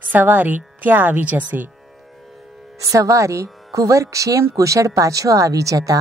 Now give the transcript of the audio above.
સવારે ત્યાં આવી જશે. સવારે કુંવર ક્ષેમ કુશળ પાછો આવી જતા.